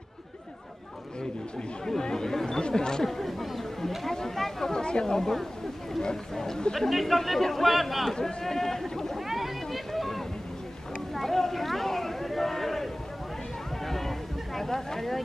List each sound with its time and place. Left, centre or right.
1.9 s chatter: left
2.6 s speech: left
3.1 s chatter: centre
4.1 s a sound: centre
4.7 s a man's voice: left
6.9 s a man's voice: centre
8.1 s a man's voice: centre
9.3 s boat: centre
11.1 s a sound: centre
15.0 s a man's voice: centre